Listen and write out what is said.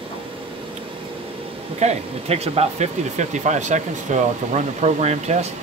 Okay, it takes about 50 to 55 seconds to run the program test.